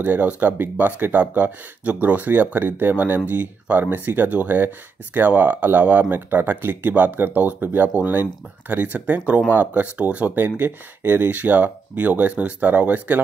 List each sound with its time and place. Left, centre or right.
0.0 s speech: right